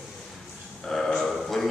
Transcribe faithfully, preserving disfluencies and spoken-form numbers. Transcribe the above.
Э,